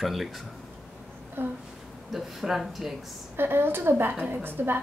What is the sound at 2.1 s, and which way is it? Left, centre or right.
Speech, centre.